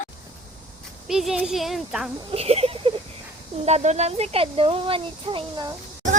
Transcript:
삐진 시은짱. 나 노란 색깔 너무 많이 차이나.